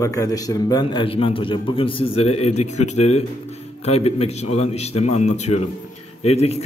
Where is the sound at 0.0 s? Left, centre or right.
Centre.